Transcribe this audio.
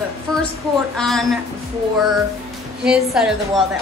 The first coat on for his side of the wall. That